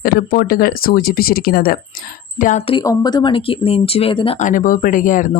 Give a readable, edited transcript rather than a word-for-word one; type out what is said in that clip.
റിപ്പോർട്ടുകൾ സൂചിപ്പിച്ചിരിക്കുന്നത്. രാത്രി 9 മണിക്ക് നെഞ്ചുവേദന അനുഭവപ്പെടുകയായിരുന്നു.